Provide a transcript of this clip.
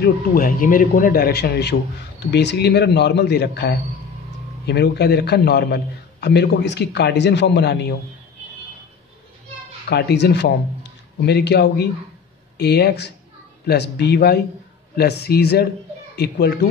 जो 2 है ये मेरे को ना डायरेक्शन रेशियो, तो बेसिकली मेरा नॉर्मल दे रखा है, ये मेरे को क्या दे रखा है, नॉर्मल। अब मेरे को इसकी कार्टेशियन फॉर्म बनानी हो, कार्टेशियन फॉर्म वो मेरी क्या होगी, ax plus by plus cz equal to।